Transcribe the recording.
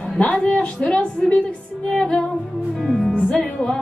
Надежды разбитых снегом залила.